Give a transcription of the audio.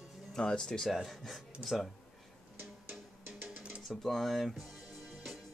No, it's too sad. I'm sorry. Sublime.